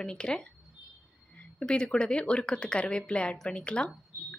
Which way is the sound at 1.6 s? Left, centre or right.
Centre.